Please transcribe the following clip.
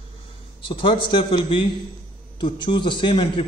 So third step will be to choose the same entry